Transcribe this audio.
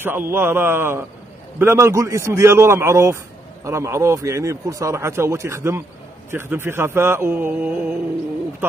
شاء الله راه بلا ما نقول الاسم ديالو راه معروف، راه معروف يعني بكل صراحة. هو تيخدم في خفاء.